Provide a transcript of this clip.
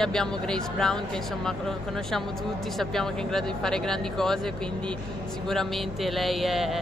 Abbiamo Grace Brown che insomma conosciamo tutti, sappiamo che è in grado di fare grandi cose, quindi sicuramente lei è